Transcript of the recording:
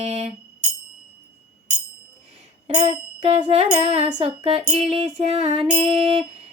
ರಕ್ಕಸರ ಸೊಕ್ಕ ಇಳಿಸ್ಯಾನೆ.